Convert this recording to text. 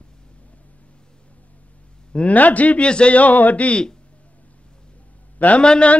Natthipaccayo hoti. Samaṇānaṃ